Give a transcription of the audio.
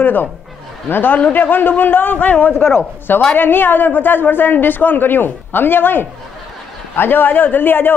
तो मैं तो लुटे कोनी डूबण दूं, काई होच करो। सवारियां नी आवे तो 50% डिस्काउंट करियूं, समझे काई? आ जाओ, आ जाओ, जल्दी आ जाओ।